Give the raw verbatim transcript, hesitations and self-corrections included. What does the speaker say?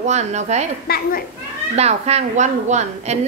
One, okay. Bạn Nguyễn Bảo Khang one one. And.